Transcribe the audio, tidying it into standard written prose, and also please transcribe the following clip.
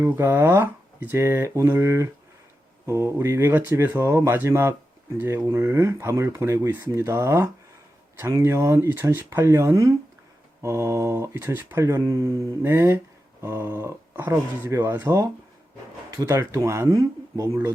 가 이제 오늘 우리 외갓집에서 마지막 이제 오늘 밤을 보내고 있습니다. 작년 2018년에 할아버지 집에 와서 2달 동안 머물러.